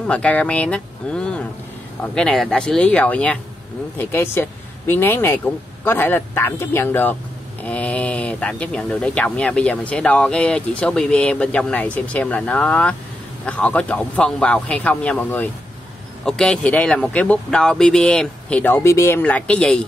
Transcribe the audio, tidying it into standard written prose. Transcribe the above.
Mà caramel á. Còn cái này là đã xử lý rồi nha. Thì cái viên nén này cũng có thể là tạm chấp nhận được. Tạm chấp nhận được để trồng nha. Bây giờ mình sẽ đo cái chỉ số ppm bên trong này xem là họ có trộn phân vào hay không nha mọi người. Ok, thì đây là một cái bút đo ppm. Thì độ ppm là cái gì?